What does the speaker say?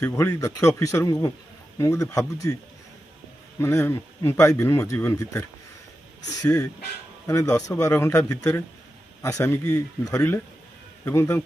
ଏଭଳି ଦକ୍ଷ ଅଫିସରଙ୍କୁ ମୁଁ ବୋଧେ ଭାବୁଛି ମାନେ ମୁଁ ପାଇବିନି ମୋ ଜୀବନ ଭିତରେ। ସିଏ ମାନେ 10-12 ଘଣ୍ଟା ଭିତରେ ଆସାମୀକି ଧରିଲେ ଏବଂ ତାଙ୍କୁ।